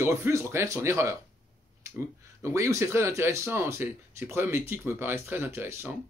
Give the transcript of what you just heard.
Refuse de reconnaître son erreur. Donc vous voyez où c'est très intéressant, ces problèmes éthiques me paraissent très intéressants.